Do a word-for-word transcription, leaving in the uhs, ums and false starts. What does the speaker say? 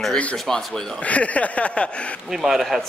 Drink responsibly though. We might have had